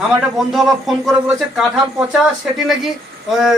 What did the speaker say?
আমার একটা বন্ধু আবার ফোন করে বলেছে কাঁঠাল পচা, সেটি নাকি।